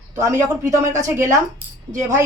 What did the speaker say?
তো আমি যখন প্রীতমের কাছে গেলাম যে ভাই